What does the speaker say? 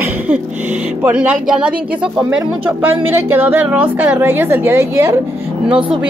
Ya nadie quiso comer mucho pan. Mire, quedó de rosca de Reyes el día de ayer. No subí.